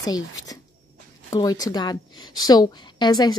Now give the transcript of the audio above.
Saved. Glory to God. So, as I